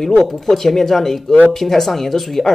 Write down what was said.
落不破前面这样的一个平台上沿，这属于二。